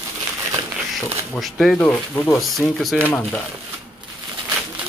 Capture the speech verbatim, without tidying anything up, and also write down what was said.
Show. Gostei do, do docinho que vocês mandaram.